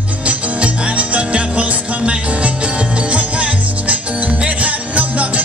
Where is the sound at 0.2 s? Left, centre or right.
Right.